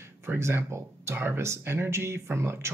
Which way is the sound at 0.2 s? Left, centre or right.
Right.